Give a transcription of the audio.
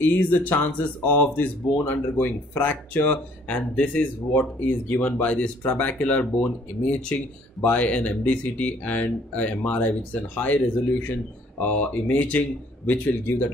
Is the chances of this bone undergoing fracture, and this is what is given by this trabecular bone imaging by an MDCT and MRI, which is a high resolution imaging, which will give the